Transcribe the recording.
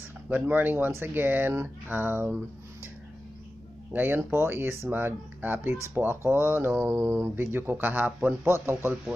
Good morning once again. Ngayon po is mag-updates po ako nung video ko kahapon po tungkol po.